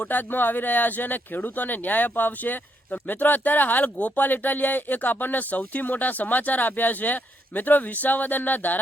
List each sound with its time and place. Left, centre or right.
0.1 s speech: left